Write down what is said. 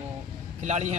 खिलाड़ी हैं।